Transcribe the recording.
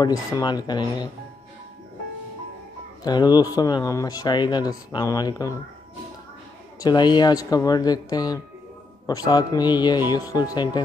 इस्तेमाल करेंगे। तो हेलो दोस्तों, मैं मोहम्मद शाहिद, अस्सलाम वालेकुम। चलाइए आज का वर्ड देखते हैं और साथ में ही यह यूज़फुल सेंटेंस।